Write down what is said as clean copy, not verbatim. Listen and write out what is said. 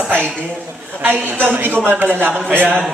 Title. Ay, ito hindi ko malalaman kung Ayan.